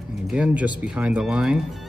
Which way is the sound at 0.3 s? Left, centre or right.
Centre.